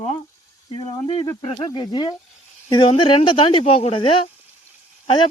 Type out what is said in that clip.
இதில் வந்து இது ப்ரெஷர் கேஜி. இது வந்து 2 தாண்டி போகக்கூடாது. அதே.